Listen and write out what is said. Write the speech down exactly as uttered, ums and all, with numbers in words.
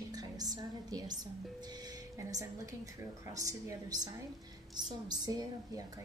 And as I'm looking through across to the other side,